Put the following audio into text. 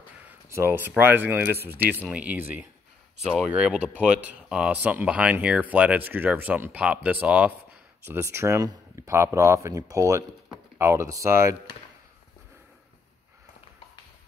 So surprisingly, this was decently easy. So you're able to put something behind here, flathead screwdriver, something, pop this off. So this trim, you pop it off and you pull it out of the side.